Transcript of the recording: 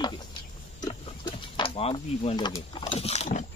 Babi pun ada guys.